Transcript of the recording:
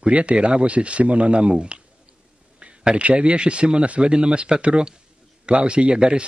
Kurie teiravosi Simono namų. Ar čia vieši Simonas vadinamas Petru? Klausė jie garsiai.